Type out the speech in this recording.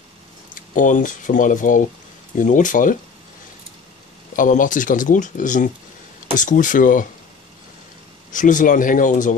Und für meine Frau ihr Notfall. Aber macht sich ganz gut. Ist gut für Schlüsselanhänger und so.